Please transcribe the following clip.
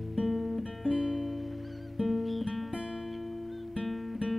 (no speech)